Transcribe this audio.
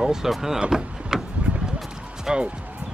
Also have, oh,